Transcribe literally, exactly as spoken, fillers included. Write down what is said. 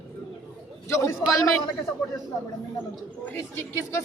जो उप्पल में వాళ్ళకే సపోర్ట్ చేస్తున్నారు మేడం నిన్న నుంచి. किस, किसको?